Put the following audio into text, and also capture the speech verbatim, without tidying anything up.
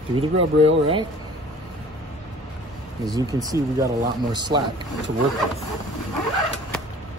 Through the rub rail, right? As you can see, we got a lot more slack to work with.